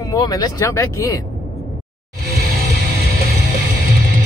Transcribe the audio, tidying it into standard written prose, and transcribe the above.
More, man. Let's jump back in.